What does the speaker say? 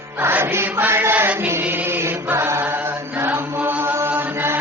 ಪರಿಮಳ ನೀಬ ನಮೋ.